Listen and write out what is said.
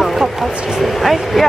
Right? Yeah.